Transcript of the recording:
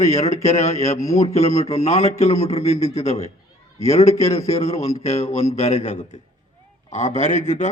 ಎರಡು ಕೆರೆ 3 kilometre, 4 kilometre ನೀರು ನಿಂತಿದ್ದಾವೆ. ಎರಡು ಕೆರೆ ಸೇರಿದ್ರೆ ಒಂದು ಬ್ಯಾರೇಜ್ ಆಗುತ್ತೆ. ಆ ಬ್ಯಾರೇಜನ್ನ.